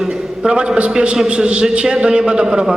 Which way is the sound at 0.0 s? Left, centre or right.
Right.